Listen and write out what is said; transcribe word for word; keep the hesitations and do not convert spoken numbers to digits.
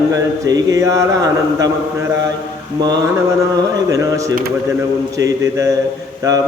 ചെയ്യുകയാൽ ആനന്ദമഗ്നരായി മാനവനായകനാശീർവചനവും ചെയ്തിത്.